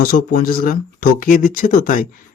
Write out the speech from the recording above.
950 গ্রাম। ঠকিয়ে দিচ্ছে তো তাই।